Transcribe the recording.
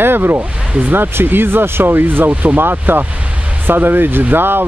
Evro, znači izašao iz automata, sada već davno.